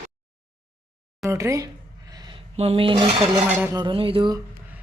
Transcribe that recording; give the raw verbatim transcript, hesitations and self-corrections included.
ನೋಡ್ರಿ, ಮಮ್ಮಿ ಏನೇನು ಪಲ್ಯ ಮಾಡ್ಯಾರ ನೋಡೋನು. ಇದು.